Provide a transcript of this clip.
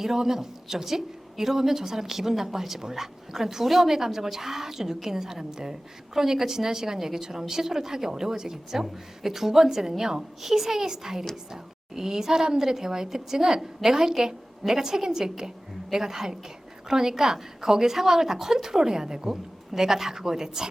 이러면 어쩌지? 이러면 저 사람 기분 나빠할지 몰라. 그런 두려움의 감정을 자주 느끼는 사람들. 그러니까 지난 시간 얘기처럼 시소를 타기 어려워지겠죠? 두 번째는요, 희생의 스타일이 있어요. 이 사람들의 대화의 특징은 내가 할게. 내가 책임질게. 내가 다 할게. 그러니까 거기 상황을 다 컨트롤해야 되고 내가 다 그거에 대해.